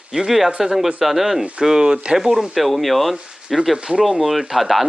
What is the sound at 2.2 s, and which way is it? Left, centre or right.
Speech, centre.